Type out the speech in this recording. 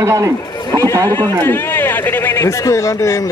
Risk ఎలాంటిది ఏం.